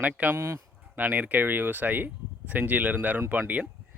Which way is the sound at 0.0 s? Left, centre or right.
Right.